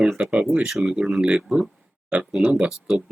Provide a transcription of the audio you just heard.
পাবো, এই সমীকরণ লিখবো, তার কোনো বাস্তব।